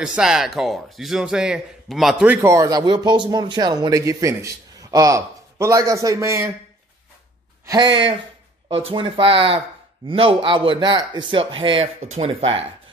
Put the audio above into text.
Side cars. You see what I'm saying? But my three cars, I will post them on the channel when they get finished. But like I say, man, half of 25. No, I will not accept half of 25.